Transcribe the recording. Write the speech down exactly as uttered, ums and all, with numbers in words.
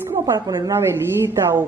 Es como para poner una velita o